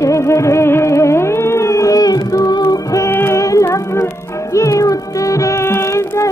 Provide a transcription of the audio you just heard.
चेहरे, सूखे लब ये उतरे।